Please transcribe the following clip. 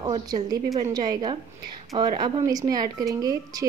और जल्दी भी बन जाएगा। और अब हम इसमें ऐड करेंगे 6